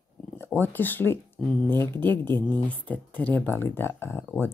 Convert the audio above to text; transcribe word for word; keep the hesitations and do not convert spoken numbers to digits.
Otišli negdje gdje niste trebali da